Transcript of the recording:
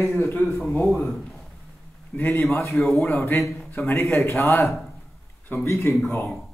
Og død formåede den hellige martyr Olav det, som han ikke havde klaret som vikingkonge.